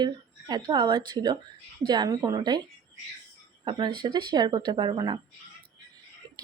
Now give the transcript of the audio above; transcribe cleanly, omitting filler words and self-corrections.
এত আওয়াজ ছিল যে আমি কোনোটাই আপনাদের সাথে শেয়ার করতে পারবো না।